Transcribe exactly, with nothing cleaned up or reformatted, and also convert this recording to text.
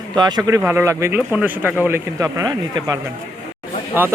তো আশা করি ভালো লাগবে। এগুলো পনেরোশো টাকা হলে কিন্তু আপনারা নিতে পারবেন।